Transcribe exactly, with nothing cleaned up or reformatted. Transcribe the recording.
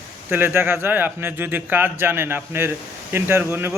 তাহলে দেখা যায় আপনি যদি কাজ জানেন, আপনার ইন্টারভিউ নেব।